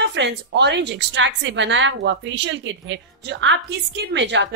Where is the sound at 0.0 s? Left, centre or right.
Right.